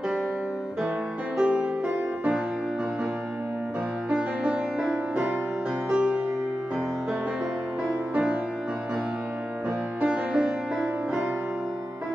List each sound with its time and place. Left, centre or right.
1.4 s music: centre
4.1 s music: centre
8.1 s music: centre
10.0 s music: centre